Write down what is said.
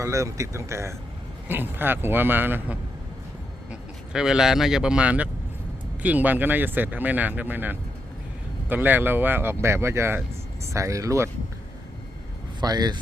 เริ่มติดตั้งแต่ ภาคหัวมานะครับ ใช้เวลาน่าจะประมาณสัก ครึ่งวันก็น่าจะเสร็จไม่นานก็ไม่นาน ตอนแรกเราว่าออกแบบว่าจะใส่ลวด ไฟ